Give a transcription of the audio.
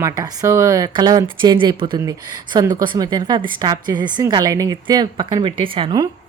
So colour అంతా change అయిపోతుంది. So అందుకోసం అయితే కనుక అది స్టాప్ చేసేసి ఇంకా లైనింగ్ అయితే పక్కన పెట్టేశాను.